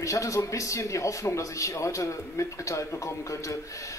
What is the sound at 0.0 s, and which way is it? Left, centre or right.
Speech, left.